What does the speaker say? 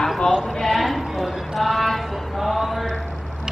Half halt again. Close your thighs, sit taller.